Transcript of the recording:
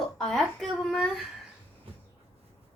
Ayakkabımı.